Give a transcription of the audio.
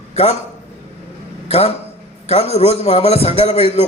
काम काम काम रोज आम्हाला सांगायला पाहिजे.